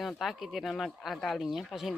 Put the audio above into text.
Tá aqui tirando a galinha pra gente.